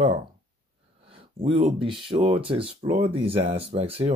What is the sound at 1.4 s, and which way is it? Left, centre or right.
Speech, centre.